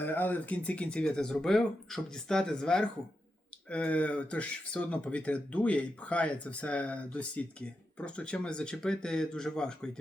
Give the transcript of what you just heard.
Але в кінці кінців я це зробив, щоб дістати зверху. Тож все одно повітря дує і пхає це все до сітки. Просто чимось зачепити дуже важко. І